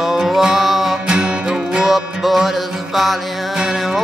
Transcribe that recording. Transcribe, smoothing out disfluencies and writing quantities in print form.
Wall, the war borders falling.